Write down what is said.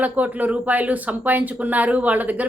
కోట్ల రూపాయలు సంపాదించుకున్నారు. వాళ్ళ దగ్గర.